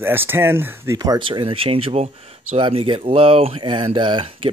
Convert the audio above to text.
The S10, the parts are interchangeable, so allowed me to get low and get